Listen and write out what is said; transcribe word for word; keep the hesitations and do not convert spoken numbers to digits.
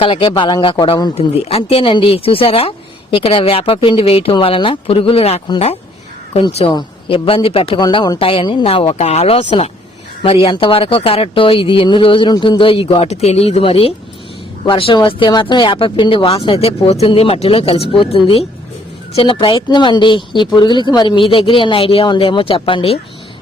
మొక్కలకే బలంగా కూడా ఉంటుంది. అంతేనండి. చూసారా, ఇక్కడ వేపపిండి వేయటం వలన పురుగులు రాకుండా కొంచెం ఇబ్బంది పెట్టకుండా ఉంటాయని నా ఒక ఆలోచన. మరి ఎంతవరకు కరెక్టో, ఇది ఎన్ని రోజులు ఉంటుందో ఈ ఘాటు తెలియదు. మరి వర్షం వస్తే మాత్రం వేపపిండి వాసన అయితే పోతుంది, మట్టిలో కలిసిపోతుంది. చిన్న ప్రయత్నం అండి ఈ పురుగులకి. మరి మీ దగ్గర ఏమైనా ఐడియా ఉందేమో చెప్పండి.